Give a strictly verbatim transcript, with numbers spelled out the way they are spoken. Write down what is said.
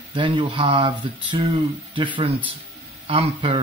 Then you'll have the two different ampere.